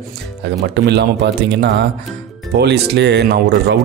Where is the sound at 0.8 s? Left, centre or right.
Right.